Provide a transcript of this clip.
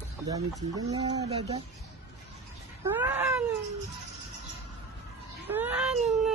Daming na, bye-bye.